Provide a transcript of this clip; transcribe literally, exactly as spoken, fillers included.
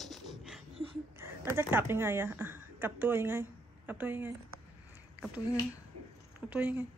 แล้วจะกลับยังไงอะอะกลับตัวยังไง กลับตัวยังไง กลับตัวยังไง กลับตัวยังไง